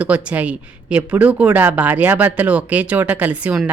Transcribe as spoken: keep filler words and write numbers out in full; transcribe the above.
గుర్తుకొచ్చాయి. ఎప్పుడూ కూడా భార్యాభర్తలు ఒకే చోట కలిసి ఉండాలి.